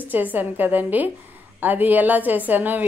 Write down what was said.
చేశాను కదండి, అది ఎలా చేశానో.